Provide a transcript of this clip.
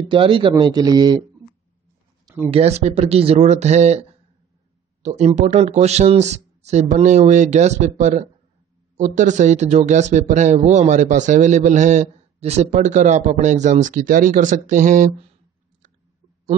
तैयारी करने के लिए गैस पेपर की ज़रूरत है तो इम्पोर्टेंट क्वेश्चंस से बने हुए गैस पेपर उत्तर सहित जो गैस पेपर हैं वो हमारे पास अवेलेबल हैं, जिसे पढ़कर आप अपने एग्ज़ाम्स की तैयारी कर सकते हैं।